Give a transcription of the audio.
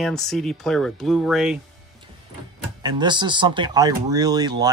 CD player with Blu-ray. And this is something I really like.